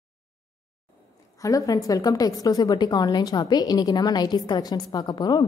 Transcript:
Hello friends, welcome to exclusive boutique online shopping. இன்றைக்கி நம்ம nighties collections பார்க்க போகிறோம்.